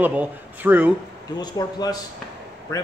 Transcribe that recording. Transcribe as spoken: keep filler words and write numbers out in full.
Available through Dual Sport Plus.